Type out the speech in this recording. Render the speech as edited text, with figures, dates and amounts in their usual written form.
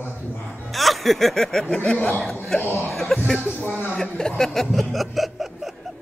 Watu wako uliowakomboa watatu wanaamini kwamba.